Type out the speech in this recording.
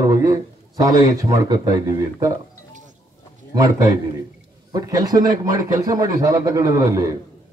ಸಾಲ ಹೆಚ್ಚು ಮಾಡ್ಕೊತಾ ಇದ್ದೀವಿ ಅಂತ ಮಾಡ್ತಾ ಇದ್ದೀವಿ. ಬಟ್ ಕೆಲಸನೇ ಮಾಡಿ, ಕೆಲಸ ಮಾಡಿ ಸಾಲ ತಗೊಂಡಿದ್ರಲ್ಲಿ.